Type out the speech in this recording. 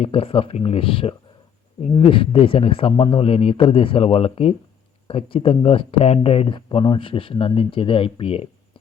Speakers of English. English దేశానికి సంబంధం లేని ఇతర దేశాల వాళ్ళకి ఖచ్చితంగా స్టాండర్డ్ ప్రొనౌన్సియేషన్ అందించేదే ఐపీఏ.